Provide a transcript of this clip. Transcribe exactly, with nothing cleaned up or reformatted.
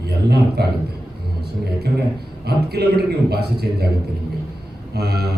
ಎಲ್ಲ ಅರ್ಥ ಆಗುತ್ತೆ. ಸೊ ಯಾಕಂದರೆ ಹತ್ತು ಕಿಲೋಮೀಟರ್ ನೀವು ಭಾಷೆ ಚೇಂಜ್ ಆಗುತ್ತೆ ನಿಮಗೆ..